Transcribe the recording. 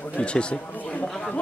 पीछे से।